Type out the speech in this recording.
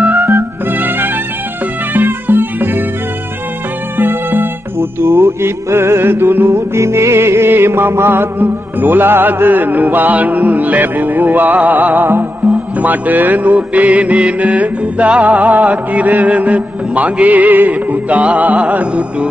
පුතු ඉපදුණු දිනේ මමත් නොලාද නුවන් ලැබුවා. මට නොපෙනෙන උදා කිරණ මගේ පුතා දුටු.